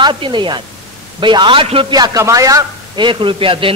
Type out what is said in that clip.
बात ही नहीं आती। भाई 8 रुपया कमाया, 1 रुपया देना।